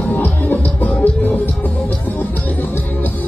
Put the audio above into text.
Ay, mujer.